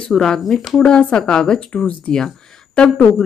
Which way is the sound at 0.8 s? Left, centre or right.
Centre.